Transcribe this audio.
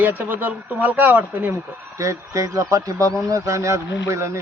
याच्याबद्दल तुम्हाला काय वाटतं नेमकं? त्यांना पाठिंबा म्हणूनच आम्ही आज मुंबईला.